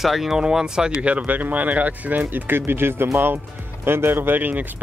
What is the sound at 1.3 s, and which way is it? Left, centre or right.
Speech, right.